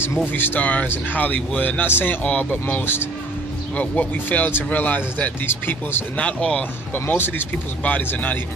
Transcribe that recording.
Movie stars in Hollywood, not saying all, but most. But what we fail to realize is that these people's, not all, but most of these people's bodies are not even